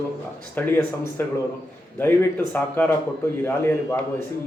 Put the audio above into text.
ಸ್ಥಳೀಯ ಸಂಸ್ಥೆಗಳವರು ದಯವಿಟ್ಟು ಸಹಕಾರ ಕೊಟ್ಟು ಈ ರ್ಯಾಲಿಯಲ್ಲಿ ಭಾಗವಹಿಸಿ.